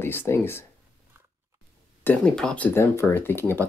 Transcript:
These things. Definitely props to them for thinking about